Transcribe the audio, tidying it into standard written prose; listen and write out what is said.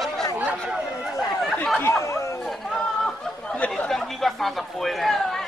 你当有到38呢。